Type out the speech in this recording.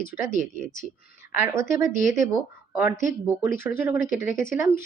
কিছুটা দিয়ে দিয়েছি। আর ওতে এবার দিয়ে দেবো অর্ধেক ব্রোকলি ছোটো ছোটো করে কেটে রেখেছিলাম।